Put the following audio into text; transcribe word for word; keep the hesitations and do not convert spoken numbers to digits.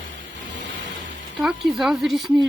Так і заздрісний.